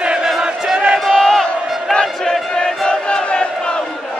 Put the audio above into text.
Marceremo, la gente non aver paura.